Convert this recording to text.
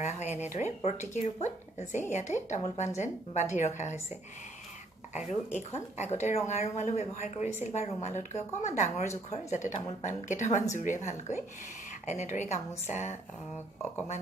হয় এনেদৰে প্ৰতীকী ৰূপত যে ইয়াতে তামোল পাণ যেন বান্ধি ৰখা হৈছে। আৰু এইখন আগতে ৰঙা ৰুমালো ব্যৱহাৰ কৰিছিল বা ৰুমালতকৈ অকণমান ডাঙৰ জোখৰ, যাতে তামোল পাণ কেইটামান জোৰে ভালকৈ। এনেদৰে গামোচা অকণমান।